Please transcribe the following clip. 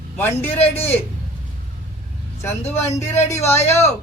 വണ്ടി റെഡി ചന്തു, വണ്ടി റെഡി, വായോ.